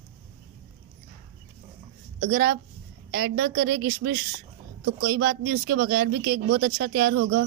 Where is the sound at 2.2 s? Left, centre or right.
Right.